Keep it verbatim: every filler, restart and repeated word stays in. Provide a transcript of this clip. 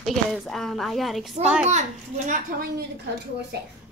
Because um, I got expired. Rule one, we're not telling you the code to our safe.